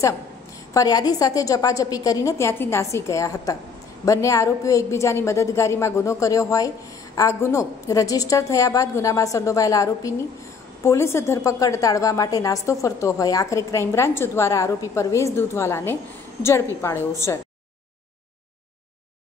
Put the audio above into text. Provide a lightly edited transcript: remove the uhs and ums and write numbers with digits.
ફરિયાદી સાથે ઝપાઝપી કરીને ત્યાંથી નાસી ગયા હતા. બંને આરોપીઓ એકબીજાની મદદગારીમાં ગુનો કર્યો હોય આ ગુનો રજીસ્ટર થયા બાદ ગુનામાં સંડોવાયેલા આરોપીની પોલીસ ધરપકડ ટાળવા માટે નાસ્તો ફરતો હોય આખરે ક્રાઇમ બ્રાન્ચ દ્વારા આરોપી પરવેઝ દૂધવાલાને ઝડપી પાડ્યો છે.